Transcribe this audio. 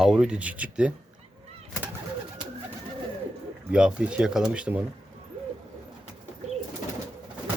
Yavruydu, cikcikti. Bir hafta içi yakalamıştım onu.